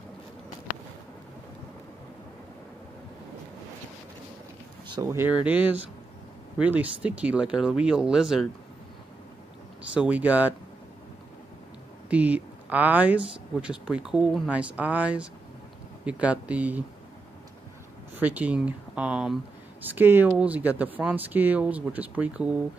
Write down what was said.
So here it is, really sticky like a real lizard. So we got the eyes, which is pretty cool, nice eyes. You got the freaking scales, you got the front scales, which is pretty cool.